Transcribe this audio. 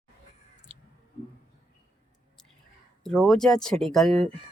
ரோஜா செடிகள்.